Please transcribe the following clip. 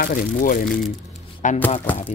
Có thể mua để mình ăn hoa quả thì.